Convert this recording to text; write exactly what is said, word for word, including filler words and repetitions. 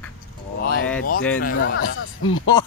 Ledena.